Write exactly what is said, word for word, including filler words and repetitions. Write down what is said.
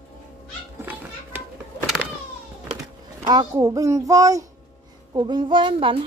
À, củ bình vôi, củ bình vôi em bán.